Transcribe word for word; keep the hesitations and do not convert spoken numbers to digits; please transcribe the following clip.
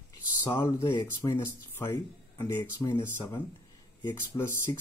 Solve the x minus five and x minus seven, x plus six.